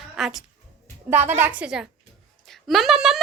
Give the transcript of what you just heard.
আচ্ছা, দাদা ডাকছে, যা। মাম্মা মাম্মা।